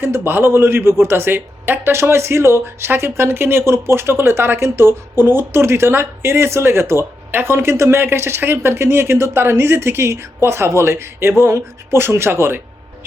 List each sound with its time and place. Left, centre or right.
0.0 s a man's voice: right